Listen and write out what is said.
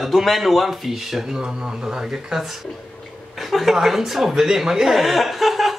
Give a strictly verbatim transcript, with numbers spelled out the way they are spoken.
Two men, one fish. No, no, dai, che cazzo. Dai, non si può vedere, ma che è?